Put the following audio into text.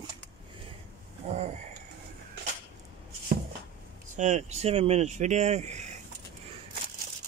So 7 minutes video.